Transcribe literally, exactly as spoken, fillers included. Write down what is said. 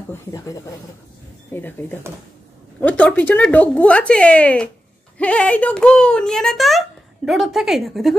দেখো এই দেখো দেখো এই দেখো এই দেখো, ও তোর পিছনে ডগ্গু আছে। হ্যাঁ এই ডগ্গু নিয়ে না তো ডোডোর থেকে। এই দেখো দেখো।